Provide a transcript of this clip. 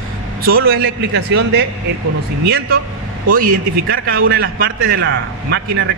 Solo es la explicación del conocimiento o identificar cada una de las partes de la máquina.